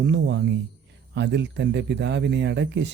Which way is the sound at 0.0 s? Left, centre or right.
Right.